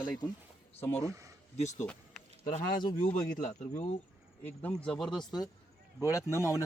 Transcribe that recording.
इथून समोरून दिसतो. तर हा जो व्ह्यू बघितला तर व्ह्यू एकदम जबरदस्त, डोळ्यात न मावण्या.